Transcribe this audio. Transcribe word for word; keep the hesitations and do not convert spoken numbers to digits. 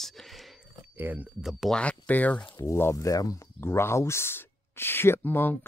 And the black bear, love them. Grouse, chipmunk.